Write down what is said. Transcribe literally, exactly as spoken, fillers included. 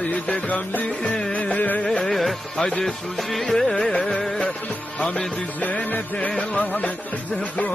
Haydi gamliye, haydi suziye, Ahmet düzene telame.